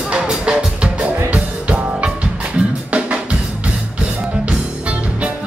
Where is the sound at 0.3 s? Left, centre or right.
Centre.